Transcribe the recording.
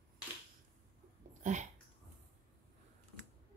Đây.